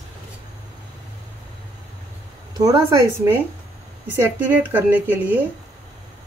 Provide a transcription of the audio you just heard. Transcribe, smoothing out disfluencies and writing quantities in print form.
थोड़ा सा इसमें इसे एक्टिवेट करने के लिए।